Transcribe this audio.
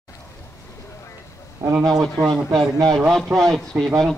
I don't know what's wrong with that igniter. I'll try it, Steve. I don't